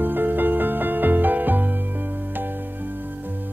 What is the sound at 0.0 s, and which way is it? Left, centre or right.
Music, right.